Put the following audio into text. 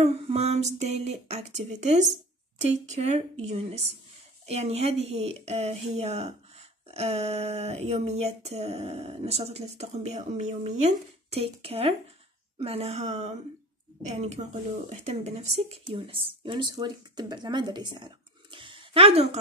Mom's daily activities. Take care, يونس. يعني هذه هي يوميات، النشاطات التي تقوم بها أمي يوميا. Take care معناها يعني كما نقولوا اهتم بنفسك. يونس، يونس هو اللي كتب زعما الرسالة. نعاودو.